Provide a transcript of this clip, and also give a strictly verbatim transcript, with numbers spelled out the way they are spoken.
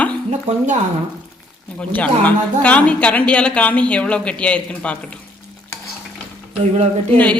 இன்னும் கொஞ்சம் ஆகணும். கொஞ்சம் ஆகுமா? காமி, கரண்டியால் காமி, எவ்வளோ கட்டியாக இருக்குன்னு பார்க்கட்டும். இதோ இவ்வளோ கட்டி. இன்னும்.